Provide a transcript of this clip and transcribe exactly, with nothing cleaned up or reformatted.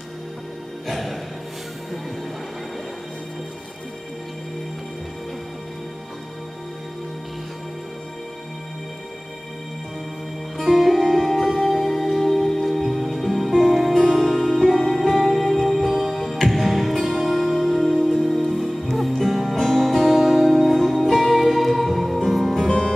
(no speech)